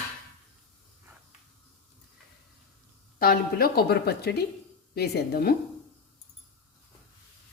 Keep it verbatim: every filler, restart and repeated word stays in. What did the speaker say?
తాలింపులో కొబ్బరి పచ్చడి వేసేద్దాము.